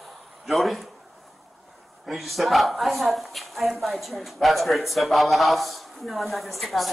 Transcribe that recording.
Jody, I need you to step out. I have my attorney. That's great. Step out of the house. No, I'm not going to step out.